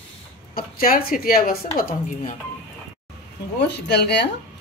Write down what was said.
अब 4 सीटियाँ बस बताऊंगी मैं आपको। गोश्त गल गया।